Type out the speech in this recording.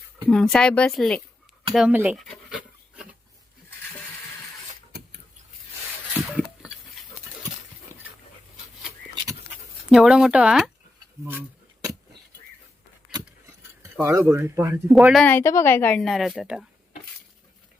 साहेब बसले, दमले. एवढं मोठं हा. पाळं बघ, पाळं. गोल्डन आहे तर बघाय काढणार आता.